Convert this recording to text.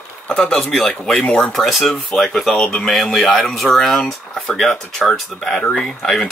I thought that was gonna be like way more impressive, like with all the manly items around. I forgot to charge the battery. I even